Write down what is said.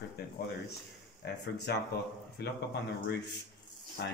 Than others. For example, if you look up on the roof.